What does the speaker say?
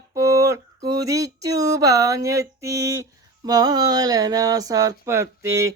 അപ്പോൾ കുതിച്ചു പാഞ്ഞെത്തി ബാലന സർപ്പത്തെ.